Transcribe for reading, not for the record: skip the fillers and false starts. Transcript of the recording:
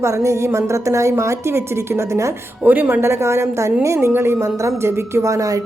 പറഞ്ഞ് ഈ മന്ത്രത്തിനായി മാറ്റി വെച്ചിരിക്കുന്നതിനാൽ ഒരു മണ്ഡലകാലം തന്നെ നിങ്ങൾ ഈ മന്ത്രം ജപിക്കുവാനായിട്ട്.